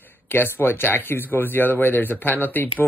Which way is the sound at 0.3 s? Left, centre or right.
Left.